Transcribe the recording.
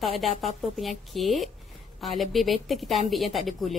Ada apa-apa penyakit, lebih better kita ambil yang tak ada gula.